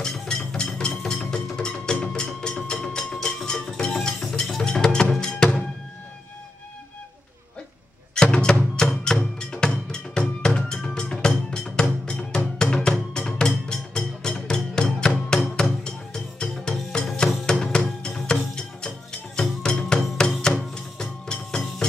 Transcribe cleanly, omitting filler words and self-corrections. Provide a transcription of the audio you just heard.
(no speech)